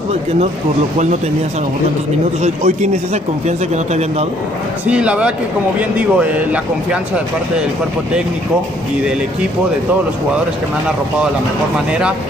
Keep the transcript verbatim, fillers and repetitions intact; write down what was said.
Porque no, por lo cual no tenías a lo mejor tantos minutos. Hoy, hoy tienes esa confianza que no te habían dado. Sí, la verdad que como bien digo, eh, la confianza de parte del cuerpo técnico y del equipo, de todos los jugadores que me han arropado de la mejor manera.